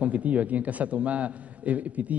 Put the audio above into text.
Con Pitillo, aquí en Casa Tomada. Pitillo.